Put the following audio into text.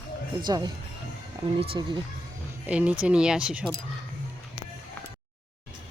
যাই, আমি নিচে গিয়ে এই নিচে নিয়ে আসি সব।